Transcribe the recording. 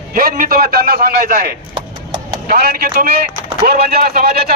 हेच मी तुम्हाला त्यांना सांगायचं आहे, कारण की तुम्ही गोर बंजारा समाजाच्या.